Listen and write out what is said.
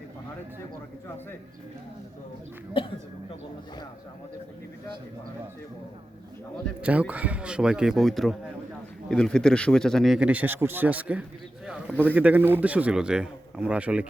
পাহাড়ের চেয়ে বড় কিছু আছে? তো লোকটা বললো যে হ্যাঁ আছে, আমাদের পৃথিবীটা এই পাহাড়ের চেয়ে বড়। আমাদের যাই হোক, সবাইকে পবিত্র ঈদুল ফিতরের শুভেচ্ছা জানিয়ে এখানে শেষ করছি আজকে। আপনাদেরকে দেখানোর উদ্দেশ্য ছিল যে আমরা আসলে।